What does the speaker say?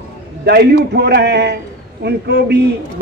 Dilute हो रहे हैं, उनको भी।